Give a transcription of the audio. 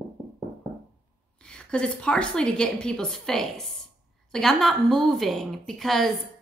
Because it's partially to get in people's face. Like, I'm not moving because